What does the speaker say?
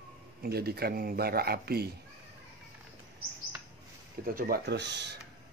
Menjadikan bara api. Kita coba terus.